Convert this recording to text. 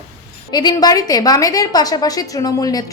এদিন বাড়িতে বামেদের পাশাপাশি তৃণমূল।